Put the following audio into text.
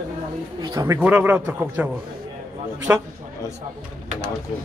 Šta mi gura vrata, kog đavola? Šta? Polako.